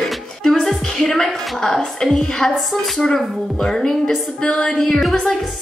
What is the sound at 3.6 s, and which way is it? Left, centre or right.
Speech, centre.